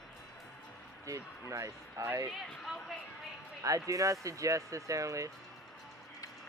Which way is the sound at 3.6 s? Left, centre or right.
Right.